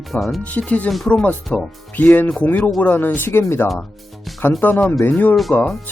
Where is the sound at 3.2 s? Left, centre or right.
Left.